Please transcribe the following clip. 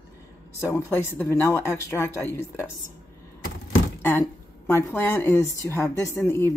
So in place of the vanilla extract, I use this. And my plan is to have this in the evening.